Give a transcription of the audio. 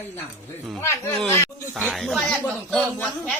ตาย ว่าบ่ต้องเพิ่มบวชแท้